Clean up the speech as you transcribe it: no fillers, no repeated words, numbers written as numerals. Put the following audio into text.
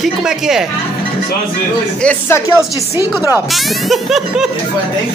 Aqui como é que é? Só às vezes. Esses aqui é os de 5, Drops? Ele foi até em